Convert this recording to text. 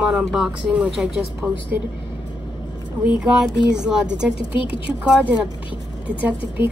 Unboxing, which I just posted. We got these Detective Pikachu cards and a Detective Pikachu.